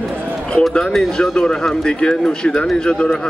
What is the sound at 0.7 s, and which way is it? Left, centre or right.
Speech, centre.